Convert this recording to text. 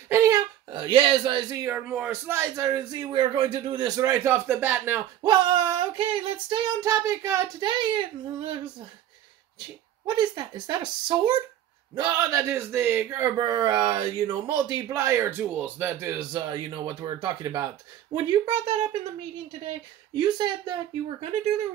Anyhow, yes, I see your more slides. I see we are going to do this right off the bat now. Well, okay, let's stay on topic today. What is that? Is that a sword? No, that is the Gerber, multiplier tools. That is, what we're talking about. When you brought that up in the meeting today, you said that you were going to do the